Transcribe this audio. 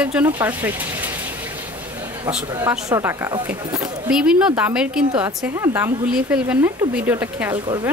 জন্য পারফেক্ট। 500 টাকা। 500 টাকা, ওকে। বিভিন্ন দামের কিন্তু আছে, হ্যাঁ, দাম গুলিয়ে ফেলবেন না, একটু ভিডিওটা খেয়াল করবেন।